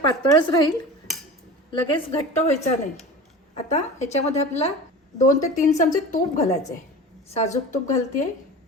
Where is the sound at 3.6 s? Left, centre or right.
Left.